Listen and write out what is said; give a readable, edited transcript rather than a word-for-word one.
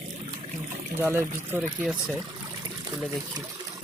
জালের ভিতরে কি আছে তুলে দেখি।